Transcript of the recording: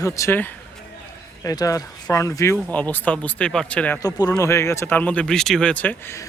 হচ্ছে এটার front view, অবস্থা বুঝতেই পারছেন এত পুরনো হয়ে গেছে, তার মধ্যে বৃষ্টি হয়েছে।